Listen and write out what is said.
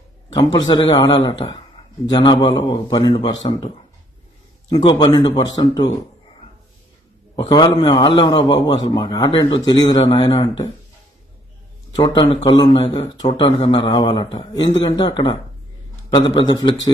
కంపల్సరీగా ఆడాలట. జనాభాలో ఒక 12%, ఇంకో 12% ఒకవేళ మేము ఆడలేమురా బాబు, అసలు మాకు ఆట ఏంటో తెలియదురా నాయన అంటే చూడటానికి కళ్ళు ఉన్నాయి, చూడటానికన్నా రావాలట. ఎందుకంటే అక్కడ పెద్ద పెద్ద ఫ్లెక్సీ.